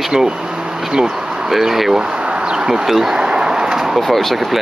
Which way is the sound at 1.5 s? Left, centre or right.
Centre.